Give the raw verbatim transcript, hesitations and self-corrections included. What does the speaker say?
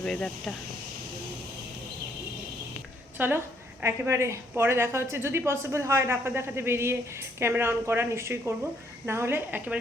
ওয়েদারটা। চলো, একেবারে পরে দেখা হচ্ছে। যদি পসিবল হয় ডাক্তার দেখাতে বেরিয়ে ক্যামেরা অন করা, নিশ্চয়ই করব, না হলে একেবারে।